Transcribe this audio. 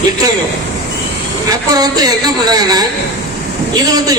விட்டுறோம். அப்புறம் வந்து என்ன பண்றாங்கன்னா, இது வந்து.